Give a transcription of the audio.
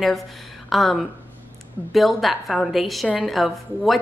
Of build that foundation of what